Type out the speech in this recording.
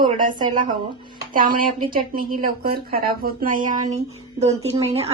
कोरडं असायला हवं, त्यामुळे आपली चटणी ही लवकर खराब होत नाही आणि 2-3 महिने.